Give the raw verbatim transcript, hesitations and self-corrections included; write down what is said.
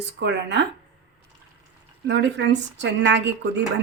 ಕುದಿಸ್ಕೊಳ್ಳೋಣ. ನೋಡಿ ಫ್ರೆಂಡ್ಸ್, ಚೆನ್ನಾಗಿ ಕುದಿ ಬಂದ.